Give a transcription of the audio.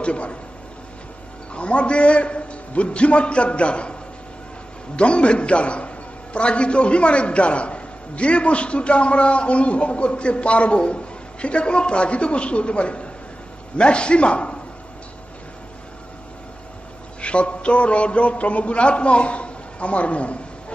হতে পারে। আমাদের বুদ্ধিমত্তার দ্বারা, দম্ভের দ্বারা, প্রাকৃত অভিমানের দ্বারা যে বস্তুটা আমরা অনুভব করতে পারবো সেটা কোনো প্রাকৃত বস্তু হতে পারে। ম্যাক্সিমাম সত্য রজ তমগুণাত্মক আমার মন।